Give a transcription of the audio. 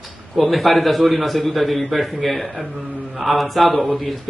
Come fare da soli una seduta di rebirthing avanzato o di